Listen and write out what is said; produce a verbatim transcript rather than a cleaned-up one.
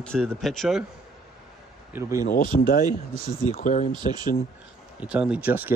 To the pet show. It'll be an awesome day. This is the aquarium section. It's only just getting